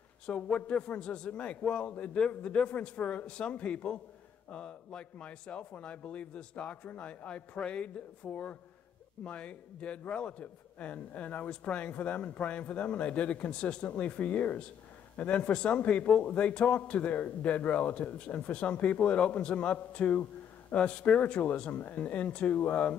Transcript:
So what difference does it make? Well, the difference for some people, like myself, when I believed this doctrine, I prayed for my dead relative, and I was praying for them and praying for them, and I did it consistently for years. And then for some people, they talk to their dead relatives, and for some people, it opens them up to spiritualism and into